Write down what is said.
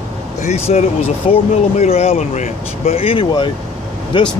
He said it was a 4mm Allen wrench. But anyway, this